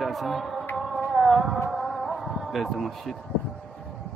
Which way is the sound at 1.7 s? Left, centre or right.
Centre.